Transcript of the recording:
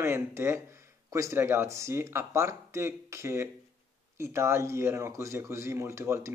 Questi ragazzi, a parte che i tagli erano così e così, molte volte.